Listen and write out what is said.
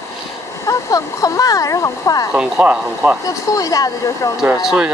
它很慢还是很快？很快，很快。就搓一下子就升。对，搓一下。